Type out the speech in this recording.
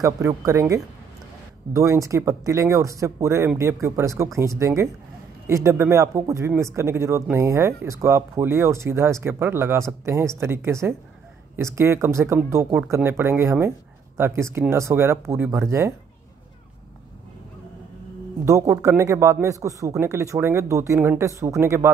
का प्रयोग करेंगे। 2 इंच की पत्ती लेंगे और उससे पूरे MDF के ऊपर इसको खींच देंगे। इस डब्बे में आपको कुछ भी मिक्स करने की ज़रूरत नहीं है, इसको आप खोलिए और सीधा इसके ऊपर लगा सकते हैं इस तरीके से। इसके कम से कम 2 कोट करने पड़ेंगे हमें, ताकि इसकी नस वगैरह पूरी भर जाए। 2 कोट करने के बाद में इसको सूखने के लिए छोड़ेंगे 2-3 घंटे। सूखने के बाद।